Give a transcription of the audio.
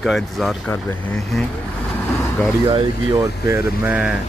का इंतज़ार कर रहे हैं, गाड़ी आएगी और फिर मैं।